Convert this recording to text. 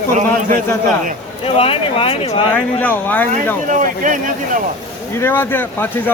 માલ છે ચાચા. વાહિની લાવો, વાહિની લાવો. ઈ રેવા દે, પાછી.